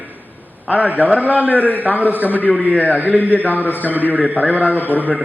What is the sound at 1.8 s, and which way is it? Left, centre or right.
A man's voice, right.